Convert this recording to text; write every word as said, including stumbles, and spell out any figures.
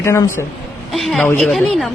এটা নামছে? হ্যাঁ, না, ওই জায়গাতে? এখানেই নাম।